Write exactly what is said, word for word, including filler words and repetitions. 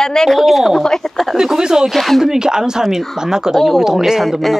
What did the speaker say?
내 거기서 어. 뭐 했다. 근데 거기서 이렇게 한두 명 이렇게 아는 사람이 만났거든요. 우리 동네 사람도 예, 만났고.